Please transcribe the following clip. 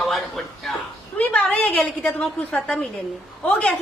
যাওয়ার কথা। তুমি বারইয়া গেলে কিতা তুমার খুঁজ পাত্তা মিলে নি? ও গেছলায়